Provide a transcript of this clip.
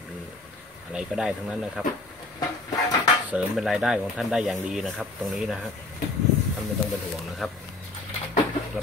อะไรก็ได้ทั้งนั้นนะครับ เสริมเป็นรายได้ของท่านได้อย่างดีนะครับ ตรงนี้นะฮะ ท่านไม่ต้องเป็นห่วงนะครับ